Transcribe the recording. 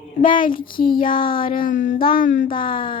Belki yarından da.